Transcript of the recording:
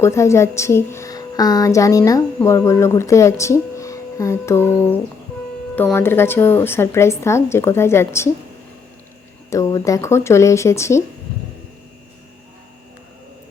কোথায় যাচ্ছি জানি না, বর বললো ঘুরতে যাচ্ছি। তো তোমাদের কাছেও সারপ্রাইজ থাক যে কোথায় যাচ্ছি। তো দেখো চলে এসেছি।